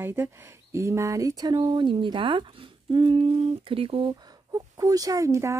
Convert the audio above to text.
아이들 22,000원입니다. 그리고 후쿠샤입니다.